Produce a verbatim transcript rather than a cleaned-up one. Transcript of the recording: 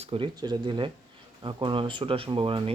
করি, যেটা দিলে কোনো ছোটার সম্ভাবনা নেই।